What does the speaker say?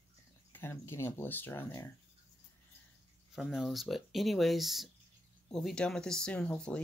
Kind of getting a blister on there from those. But anyways, we'll be done with this soon, hopefully.